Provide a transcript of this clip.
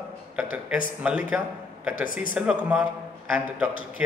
Dr. S. Mallika, Dr. C. Selvakumar and Dr. K.